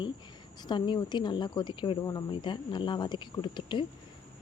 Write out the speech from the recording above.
So தண்ணி ஊற்றி நல்லா கொதிக்க விடுவோம். நம்ம இதை நல்லா வதக்கி கொடுத்துட்டு.